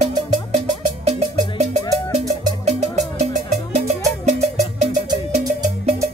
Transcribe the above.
Sí, pues ahí le hace la cacha.